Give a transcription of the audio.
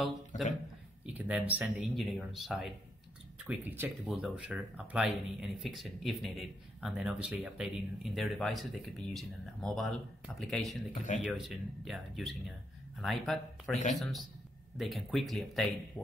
Them. You can then send the engineer on site to quickly check the bulldozer, apply any fixing if needed, and then obviously updating in their devices. They could be using a mobile application. They could be using an iPad, for instance. They can quickly update.